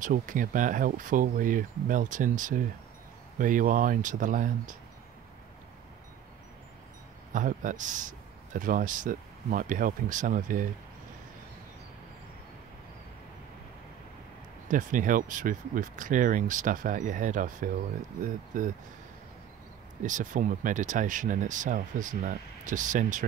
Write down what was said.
Talking about helpful, where you melt into where you are, into the land. I hope that's advice that might be helping some of you. Definitely helps with clearing stuff out your head, I feel. It's a form of meditation in itself, isn't it? Just centering.